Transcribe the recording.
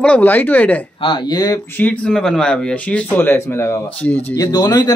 बड़ा light weight है। हाँ, ये शीट्स में बनवाया भैया, शीट सोल है इसमें लगा हुआ। जी। ये दोनों ही।